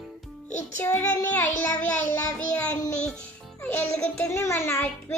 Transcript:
ఇది చూడండి, I love you, I love you అని వెలుగుతుంది మన హార్ట్.